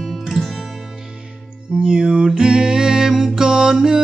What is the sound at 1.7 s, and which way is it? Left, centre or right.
Music, right.